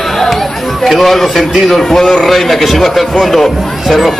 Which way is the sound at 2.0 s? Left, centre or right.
Left.